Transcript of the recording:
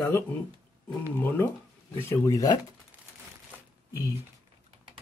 Un mono de seguridad y.